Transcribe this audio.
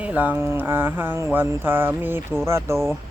Theraṃ ahaṃ vandāmi dūrato,